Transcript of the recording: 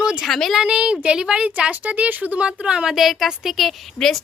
ঝামেলা নেই, ডেলিভারি চার্জটা দিয়ে শুধুমাত্র আমাদের কাছ থেকে ড্রেস।